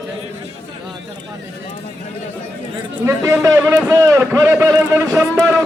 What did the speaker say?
Nitin डायगुले sir, खरे पहिल्यांदा 100.